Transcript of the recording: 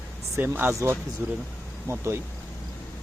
Same আজোয়া খেজুরের মতোই।